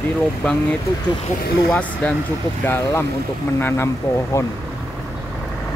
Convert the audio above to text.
Di lubangnya itu cukup luas dan cukup dalam untuk menanam pohon.